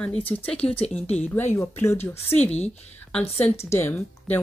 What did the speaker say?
And it will take you to Indeed, where you upload your CV and send to them. Then